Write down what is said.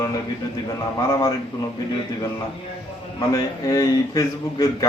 ধরনের ভিডিও দিবেন না, মারামারির কোনো ভিডিও দিবেন না। মানে এই ফেসবুকের।